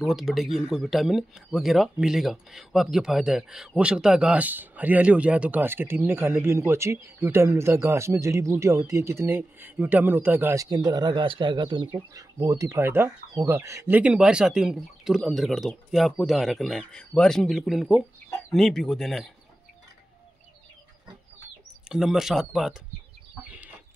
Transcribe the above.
Growth बढ़ेगी, इनको vitamin वगैरह मिलेगा, वो आपके फ़ायदा है। हो सकता है घास हरियाली हो जाए तो घास के तीमने खाने भी इनको अच्छी विटामिन मिलता है। घास में जड़ी बूटियाँ होती है, कितने विटामिन होता है घास के अंदर, हरा घास खाएगा तो उनको बहुत ही फ़ायदा होगा। लेकिन बारिश आती है उनको तुरंत अंदर कर दो, यह आपको ध्यान रखना है। बारिश में बिल्कुल इनको नहीं भिगो देना है। नंबर 7 बात।